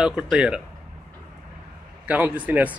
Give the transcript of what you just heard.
كل طيارة 40 destinations.